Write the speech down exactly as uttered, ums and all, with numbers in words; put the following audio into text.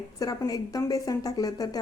जर आपण एकदम बेसन टाकलं तर त्या